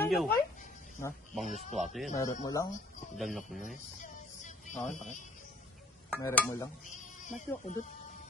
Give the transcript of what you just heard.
Yo. Na? Bangus to ato yan. Meron mo lang. Dal na po na eh. Oo, meron mo lang. Mas udot.